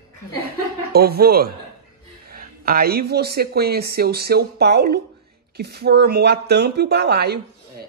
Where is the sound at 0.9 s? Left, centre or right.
Right.